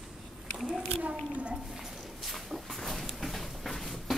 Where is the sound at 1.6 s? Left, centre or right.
Centre.